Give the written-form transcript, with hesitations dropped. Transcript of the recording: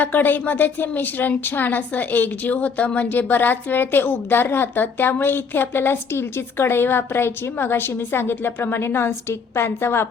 कढईमध्येच हे मिश्रण छान असं एकजीव होतं, म्हणजे बराच वेळ ते उबदार राहतं. त्यामुळे इथे आपल्याला स्टीलचीच कढई वापरायची. मगाशी मी सांगितल्याप्रमाणे नॉनस्टिक पॅनचा वापर.